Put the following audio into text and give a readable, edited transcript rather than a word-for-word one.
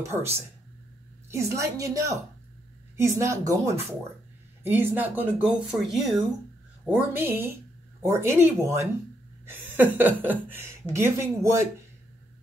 Person. He's letting you know he's not going for it. And he's not going to go for you or me or anyone giving what